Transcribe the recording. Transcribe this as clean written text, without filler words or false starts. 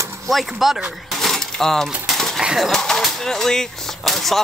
Like butter. Unfortunately,